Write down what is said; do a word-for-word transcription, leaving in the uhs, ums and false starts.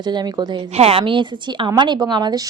যে আমি কোথায় এসেছি। হ্যাঁ, আমি এসেছি আমার এবং আমাদের।